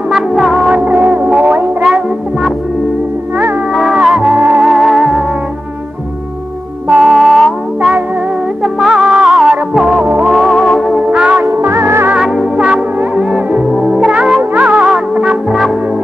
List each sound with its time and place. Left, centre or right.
0.1 s music: centre
0.7 s music: centre
3.7 s music: centre
6.9 s music: centre
8.7 s music: centre
11.1 s music: centre
11.5 s music: right
12.2 s music: centre
14.5 s music: right